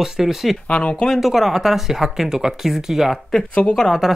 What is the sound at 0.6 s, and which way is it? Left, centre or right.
Speech, left.